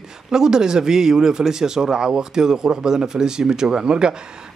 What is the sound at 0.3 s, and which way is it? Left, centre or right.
A man's voice, centre.